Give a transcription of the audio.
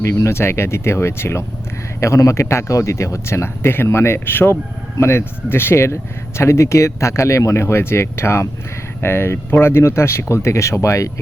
বিভিন্ন জায়গায় দিতে হয়েছিল, এখন আমাকে টাকাও দিতে হচ্ছে না। দেখেন মানে সব মানে দেশের চারিদিকে তাকালে মনে হয় যে একটা পরাধীনতার শিকল থেকে সবাই।